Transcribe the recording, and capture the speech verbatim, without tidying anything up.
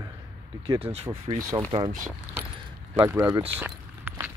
The kittens for free sometimes, like rabbits.